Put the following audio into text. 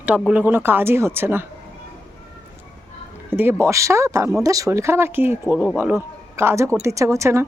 টবগুলোর কোনো কাজই হচ্ছে না। এদিকে বর্ষা, তার মধ্যে শরীর খারাপ, আর কী করবো বলো, কাজও করতে ইচ্ছা করছে না।